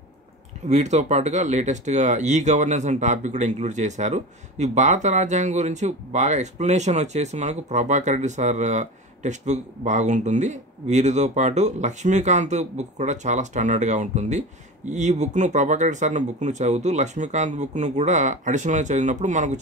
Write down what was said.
వీటితో పాటుగా లేటెస్ట్గా ఈ గవర్నెన్స్ అనే టాపిక్ కూడా ఇంక్లూడ్ చేశారు. ఈ భారత రాజ్యాంగం గురించి బాగా ఎక్స్ప్లెనేషన్ వచ్చేసి మనకు Prabhakar Reddy sir text book బాగుంటుంది. వీరితో పాటు లక్ష్మీకాంత్ బుక్ కూడా చాలా స్టాండర్డ్గా ఉంటుంది. ఈ బుక్ను ప్రభాకర్ రెడ్డి సార్ బుక్ను చదువుతూ లక్ష్మీకాంత్ బుక్ను కూడా అడిషనల్గా చదివినప్పుడు మనకు